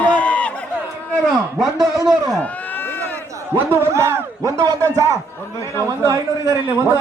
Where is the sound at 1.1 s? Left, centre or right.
Centre.